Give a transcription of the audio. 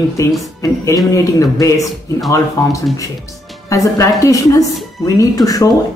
Things and eliminating the waste in all forms and shapes. As a practitioners, we need to show